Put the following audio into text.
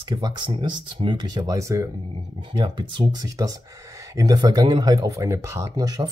Gewachsen ist. Möglicherweise, ja, bezog sich das in der Vergangenheit auf eine Partnerschaft.